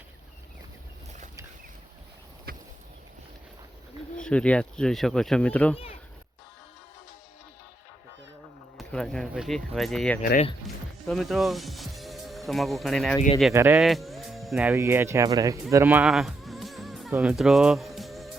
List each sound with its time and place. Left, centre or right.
2.5 s a sound: right
4.2 s speech: centre
5.7 s speech: left
8.8 s speech: centre
10.7 s music: centre
11.0 s speech: centre
13.5 s speech: centre
15.7 s music: centre
17.1 s speech: centre